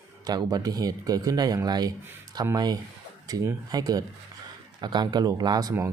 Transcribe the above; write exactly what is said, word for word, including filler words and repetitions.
จากอุบัติเหตุเกิดขึ้นได้อย่างไร ทำไมถึงให้เกิด อาการกะโหลกร้าวสมอง